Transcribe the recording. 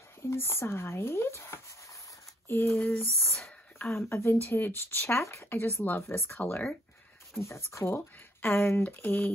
Inside is a vintage check. I just love this color. I think that's cool. And a